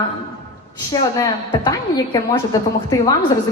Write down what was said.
Ще одне питання, яке може допомогти вам зрозуміти.